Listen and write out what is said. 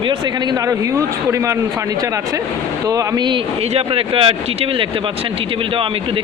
Viewers, এখানে কিন্তু আরও হিউজ পরিমাণ ফার্নিচার আছে। তো আমি এই যে আপনার একটা টি টেবিল দেখতে পাচ্ছেন, টি টেবিলটাও আমি একটু।